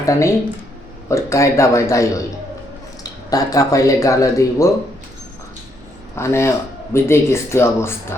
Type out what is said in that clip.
টানি ওর কায়দা বায়দাই ওই টাকা পাইলে গালে দিব, মানে বিদেকিস্তি অবস্থা।